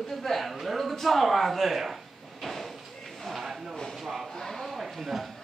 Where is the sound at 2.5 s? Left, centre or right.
Centre.